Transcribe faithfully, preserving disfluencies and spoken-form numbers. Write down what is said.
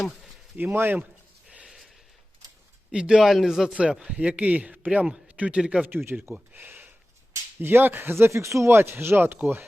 І маємо ідеальний зацеп, який прям тютелька в тютельку. Як зафіксувати жатку?